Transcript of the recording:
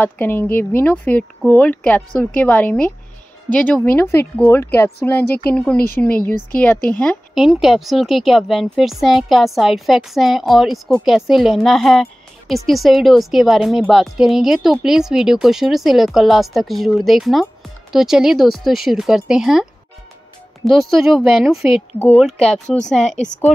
बात करेंगे विनोफिट gold capsule के बारे में। ये जो विनोफिट गोल्ड कैप्सूल हैं ये किन कंडीशन में यूज़ किए जाते हैं, इन कैप्सूल के क्या बेनिफिट्स हैं, क्या साइड इफ़ेक्ट्स हैं और इसको कैसे लेना है, इसकी सही डोज के बारे में बात करेंगे। तो प्लीज़ वीडियो को शुरू से लेकर लास्ट तक ज़रूर देखना। तो चलिए दोस्तों शुरू करते हैं। दोस्तों जो वेनोफिट गोल्ड कैप्सूल्स हैं इसको